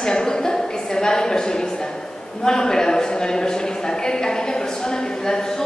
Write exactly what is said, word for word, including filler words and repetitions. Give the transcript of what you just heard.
Bruta que se va al inversionista, no al operador, sino al inversionista, aquella persona que te da su